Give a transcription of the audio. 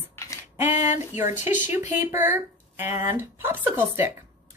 And your tissue paper and popsicle stick.